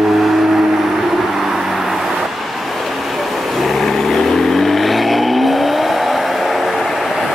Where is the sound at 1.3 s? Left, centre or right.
Centre.